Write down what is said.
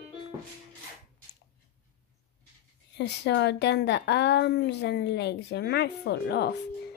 And so I've done the arms and legs. It might fall off.